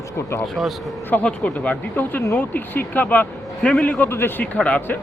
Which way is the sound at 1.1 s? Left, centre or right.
Centre.